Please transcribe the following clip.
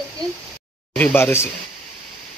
अभी बारिश।